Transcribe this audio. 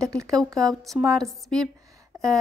داك الكاوكاو، التمر، الزبيب.